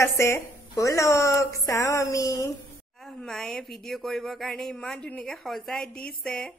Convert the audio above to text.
আছে, ব'লক চাওঁ আমি। মায়ে ভিডিঅ' কৰিবৰ কাৰণে ইমান ধুনীয়াকৈ সজাই দিছে।